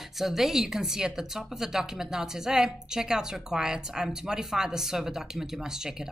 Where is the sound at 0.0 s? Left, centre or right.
Centre.